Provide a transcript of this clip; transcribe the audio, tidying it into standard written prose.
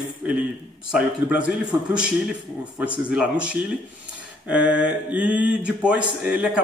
Ele saiu aqui do Brasil, ele foi para o Chile, foi se exilar no Chile, e depois ele